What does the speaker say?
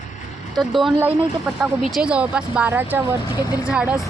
तर दोन लाईन आहे इथे पत्ताकोबीचे, जवळपास 12च्या वरती काहीतरी झाडं.